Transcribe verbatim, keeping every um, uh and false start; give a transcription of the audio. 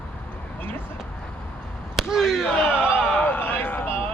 오늘 했어요. 나이스.